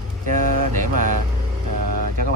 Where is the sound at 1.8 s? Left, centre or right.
Right.